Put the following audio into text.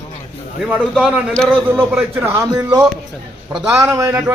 మేము అడుగుతా ఉన్న నెల రోజుల లోపల ఇచ్చిన హామీల్లో ప్రధానమైనటువంటి.